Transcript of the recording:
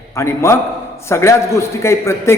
आणि मग सगळ्याच गोष्टी काही प्रत्येक.